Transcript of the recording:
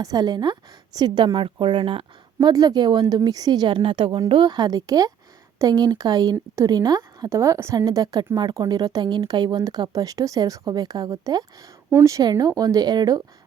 ಮಸಾಲೆನ ಸಿದ್ಧ ಮಾಡ್ಕೊಳ್ಳೋಣ. ಮೊದಲಿಗೆ ಒಂದು ಮಿಕ್ಸಿ ಜಾರನ್ನ ತಗೊಂಡು ಅದಕ್ಕೆ ತೆಂಗಿನಕಾಯಿ ತುರಿನ ಅಥವಾ ಸಣ್ಣದಾಗಿ ಕಟ್ ಮಾಡ್ಕೊಂಡಿರೋ ತೆಂಗಿನಕಾಯಿ 1 ಕಪ್ಪಷ್ಟು ಸೇರಿಸ್ಕೋಬೇಕಾಗುತ್ತೆ. ಹುಣಸೆಹಣ್ಣು ಒಂದು 2.